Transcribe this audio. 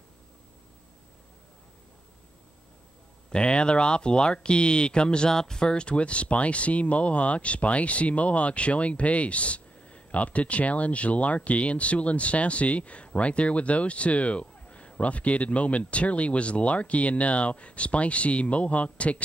And they're off. Larky comes out first with Spicy Mohawk. Spicy Mohawk showing pace. Up to challenge Larky and Sulin Sassy right there with those two. Rough gated momentarily was Larky, and now Spicy Mohawk takes.